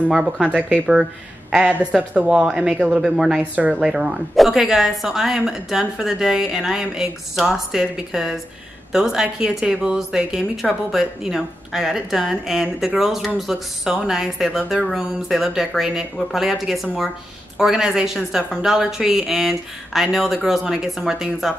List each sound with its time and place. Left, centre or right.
0.2 s speech: centre
3.9 s a woman's voice: centre